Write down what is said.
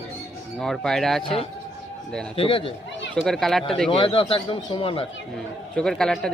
নর পায়রা আছে। দেখেন। ঠিক আছে। চোখের কালারটা দেখে। 9-10 একদম সমান আছে। চোখের কালারটা।